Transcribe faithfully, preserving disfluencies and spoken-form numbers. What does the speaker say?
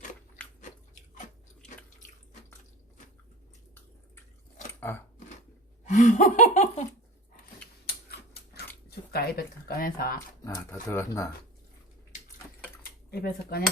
아. 줄까, 입에 꺼내서. 아, 다 들어갔나? 입에서 꺼내서.